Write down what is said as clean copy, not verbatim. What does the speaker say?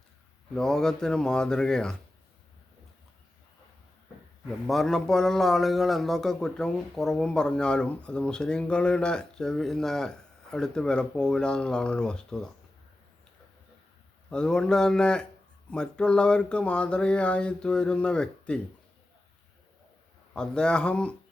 ലോകത്തിന് മാതൃകയാണ്. ജബ്ബാറിനെ പോലുള്ള ആളുകൾ എന്തൊക്കെ കുറ്റവും കുറവും പറഞ്ഞാലും അത് മുസ്ലിങ്ങളുടെ ചെവി അടുത്ത് വിലപ്പോവില്ല എന്നുള്ളതാണ് ഒരു വസ്തുത. അതുകൊണ്ട് തന്നെ മറ്റുള്ളവർക്ക് മാതൃകയായി തീരുന്ന വ്യക്തി അദ്ദേഹം.